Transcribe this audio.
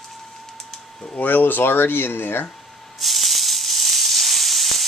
The oil is already in there.